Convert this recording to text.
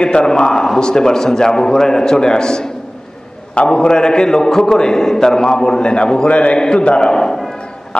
তার মা বুঝতে পারছেন যে আবু হুরায়রা চলে আসছে। আবু হুরায়রাকে লক্ষ্য করে তার মা বললেন, আবু হুরায়রা একটু দাঁড়াও।